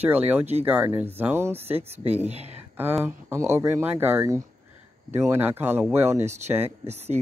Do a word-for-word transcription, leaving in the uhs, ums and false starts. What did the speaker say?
Shirley, O G Gardener, Zone six B. Uh, I'm over in my garden doing what I call a wellness check to see